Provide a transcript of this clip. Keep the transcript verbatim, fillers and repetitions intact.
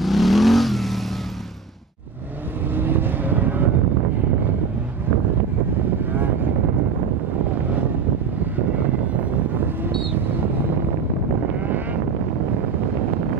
(no speech)